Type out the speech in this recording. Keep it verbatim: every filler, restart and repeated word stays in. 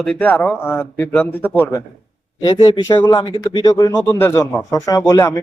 দিতে আরো বিভ্রান্তিতে পড়বেন। এই যে বিষয়গুলো আমি কিন্তু ভিডিও করি নতুনদের জন্য, সবসময় বলে আমি।